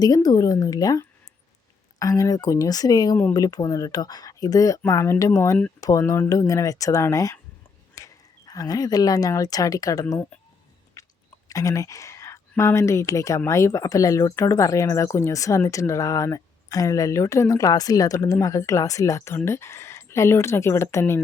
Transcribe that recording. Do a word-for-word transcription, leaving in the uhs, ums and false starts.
അധികം ദൂരമൊന്നുമില്ല. അങ്ങനെ കുഞ്ഞൂസ് വേഗം മുമ്പിൽ പോകുന്നുണ്ട് കേട്ടോ. ഇത് മാമന്റെ മോൻ പോകുന്നതുകൊണ്ട് ഇങ്ങനെ വെച്ചതാണേ. അങ്ങനെ ഇതെല്ലാം ഞങ്ങൾ ചാടി കടന്നു. അങ്ങനെ മാമന്റെ വീട്ടിലേക്ക് അമ്മായി അപ്പോൾ ലല്ലൂട്ടനോട് പറയണത് ആ കുഞ്ഞൂസ് വന്നിട്ടുണ്ടടാന്ന്. അങ്ങനെ ലല്ലൂട്ടനൊന്നും ക്ലാസ് ഇല്ലാത്തതുകൊണ്ട്, ഇന്ന് മക്കൾക്ക് ക്ലാസ് ഇല്ലാത്തതുകൊണ്ട് ലല്ലൂട്ടനൊക്കെ ഇവിടെ തന്നെ.